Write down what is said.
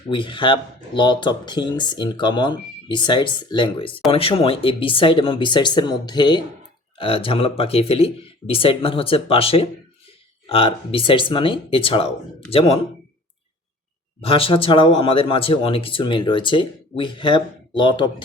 We have lot of things in common besides language. অনেক সময় এই বিসাইড এবং বিসাইডসের মধ্যে ঝামেলা পাকিয়ে ফেলি। বিসাইড মানে হচ্ছে পাশে, আর বিসাইডস মানে এছাড়াও। যেমন ভাষা ছাড়াও আমাদের মাঝে অনেক কিছু মিল রয়েছে। We have lot of